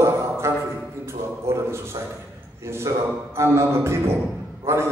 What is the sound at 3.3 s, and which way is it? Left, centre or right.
A man's voice, right.